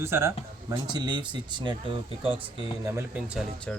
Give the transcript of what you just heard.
చూసారా, మంచి లీవ్స్ ఇచ్చినట్టు పికాక్స్కి నెమలి పించాలు ఇచ్చాడు.